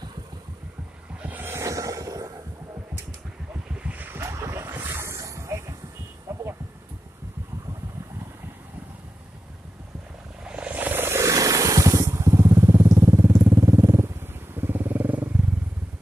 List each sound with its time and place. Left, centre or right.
1.2 s a sound: right
1.5 s music: right
3.7 s waves: right
4.2 s boat: right
4.6 s vehicle: right
6.3 s a sound: right
10.4 s music: centre; by 11.2 s right
11.2 s vehicle: right
13.0 s a sound: right
13.7 s vehicle: right